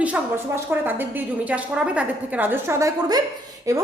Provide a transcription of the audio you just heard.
কৃষক বসবাস করে তাদের দিয়ে জমি চাষ করাবে, তাদের থেকে রাজস্ব আদায় করবে এবং